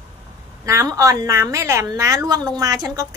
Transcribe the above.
หนามอ่อนหนามไม่แหลมนะร่วงลงมาฉันก็